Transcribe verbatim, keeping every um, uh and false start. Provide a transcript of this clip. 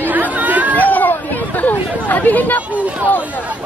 Abina kunkona.